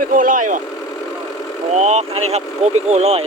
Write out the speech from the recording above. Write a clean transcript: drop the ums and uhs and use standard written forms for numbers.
โก้100บ่ อ๋อ อันนี้ครับโกปิโก้100